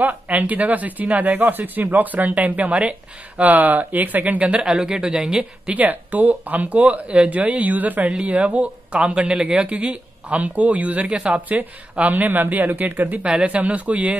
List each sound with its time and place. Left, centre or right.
0.0 s speech: right
5.9 s speech: right
13.2 s speech: centre